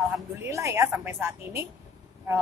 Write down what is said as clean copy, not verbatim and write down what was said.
Alhamdulillah ya sampai saat ini.